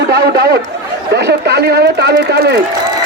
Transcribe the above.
Out out. দর্শক তালি হবে, তালি তালি।